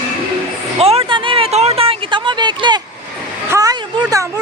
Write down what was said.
Oradan, evet, oradan git ama bekle. Hayır, buradan.